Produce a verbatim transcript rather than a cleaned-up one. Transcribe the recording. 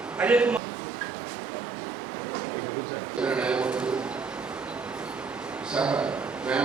అజయ్ కుమార్. న్యాయమూర్తులు, విశాఖ న్యాయ.